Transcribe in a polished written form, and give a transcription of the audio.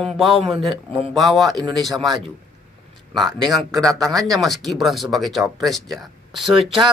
Membawa Indonesia maju. Nah, dengan kedatangannya Mas Gibran sebagai cawapresnya, secara